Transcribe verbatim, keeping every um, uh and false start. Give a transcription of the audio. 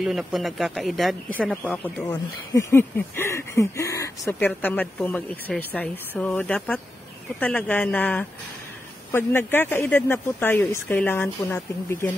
Na po nagkakaedad, isa na po ako doon. Super tamad po mag-exercise. So, dapat po talaga na pag nagkakaedad na po tayo is kailangan po nating bigyan.